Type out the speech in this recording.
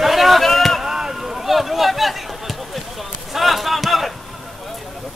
Sám, navrch!